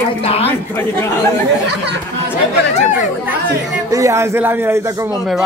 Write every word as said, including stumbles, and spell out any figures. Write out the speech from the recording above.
Y hace la miradita como me va.